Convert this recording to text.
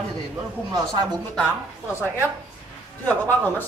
Thì nó khung là size 48, tức là size S. Chứ là các bác là